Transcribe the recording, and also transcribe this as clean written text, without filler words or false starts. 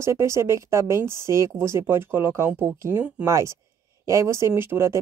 Você perceber que tá bem seco, você pode colocar um pouquinho mais. E aí você mistura até